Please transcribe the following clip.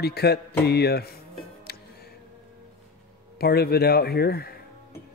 Already cut the part of it out here.